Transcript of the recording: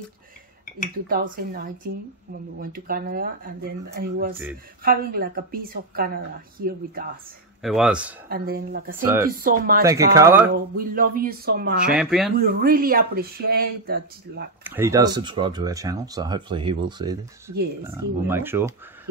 In 2019 when we went to Canada, and then he was having like a piece of Canada here with us. It was. And then like I thank you so much. Thank you, Carlo. We love you so much. Champion. We really appreciate that. Like, he does subscribe to our channel, so hopefully he will see this. Yes, he will. We'll make sure.